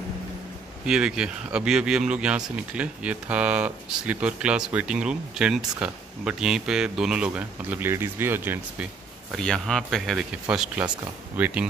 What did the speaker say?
ये देखिए अभी अभी हम लोग यहाँ से निकले, ये था sleeper class waiting room gents का, बट यहीं पे दोनों लोग हैं, मतलब लेडीज़ भी और जेंट्स भी। और यहाँ पे है देखिए फर्स्ट क्लास का वेटिंग।